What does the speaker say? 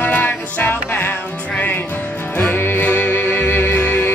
Like a southbound train. Hey.